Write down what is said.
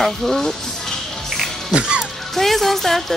Food. Please don't stop the.